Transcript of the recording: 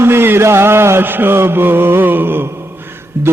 নিরাশ হব।